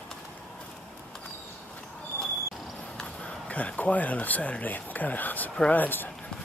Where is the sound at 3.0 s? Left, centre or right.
Left.